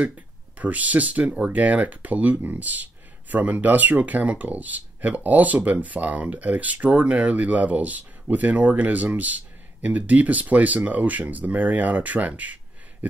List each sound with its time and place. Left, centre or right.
0.6 s speech: right